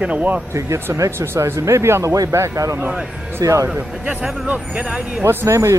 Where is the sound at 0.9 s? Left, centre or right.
Right.